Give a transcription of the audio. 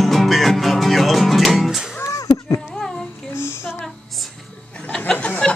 Open up your gate. Dragonflies.